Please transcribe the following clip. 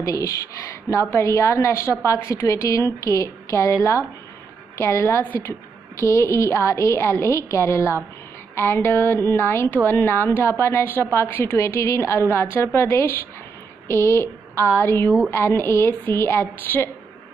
Pradesh. Now Periyar National Park situated in Kerala, Kerala, Kerala, Kerala. And ninth one, Namdapha National Park situated in Arunachal Pradesh, Arunach.